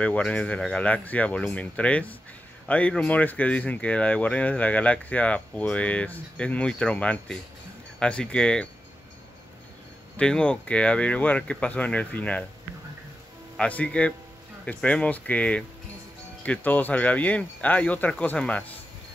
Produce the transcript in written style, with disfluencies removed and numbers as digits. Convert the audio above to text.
Guardianes de la Galaxia volumen 3. Hay rumores que dicen que la de Guardianes de la Galaxia pues es muy traumante. Así que tengo que averiguar qué pasó en el final. Así que esperemos que todo salga bien. Ah, y otra cosa más.